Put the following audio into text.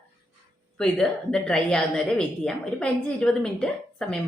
അപ്പോൾ ഇത് ഒന്ന് ഡ്രൈ ആകുന്നവരെ വെയിറ്റ് ചെയ്യാം. ഒരു 15-20 മിനിറ്റ് സമയം.